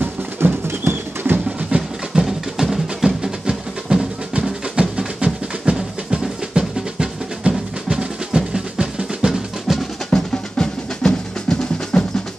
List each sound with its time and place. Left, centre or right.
0.0 s music: right
1.7 s music: right
2.1 s music: centre
9.7 s drum: centre
10.1 s drum: centre